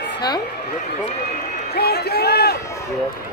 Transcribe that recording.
Huh? Yeah.